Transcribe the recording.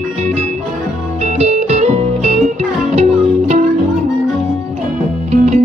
(no speech)